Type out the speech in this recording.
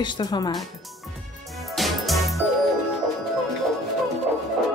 Ervan maken.